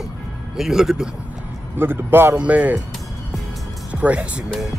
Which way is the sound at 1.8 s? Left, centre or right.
Right.